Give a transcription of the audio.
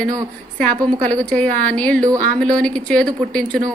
శాపము కలుగుచేయు ఆ నీళ్లు ఆమెలోనికి చేదు పుట్టించును.